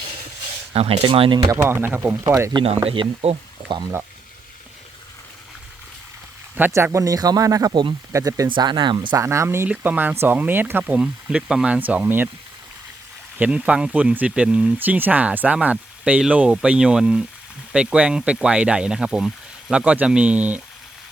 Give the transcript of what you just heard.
เอาให้จักหน่อยหนึงก็พอนะครับผมพ่อได้พี่น้องได้เห็นโอ้ความแล้ว ถัดจากบนนี้เขามานะครับผมก็จะเป็นสระน้ำสระน้ำนี้ลึกประมาณ 2 เมตรครับผมลึกประมาณ 2 เมตร เห็นฟังพุ่นสิเป็นชิงช้าสามารถไปโลไปโยน ไปแกว่งไปไกวได้นะครับผมแล้วก็จะมี